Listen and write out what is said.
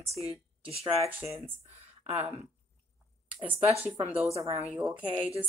To distractions, especially from those around you, okay?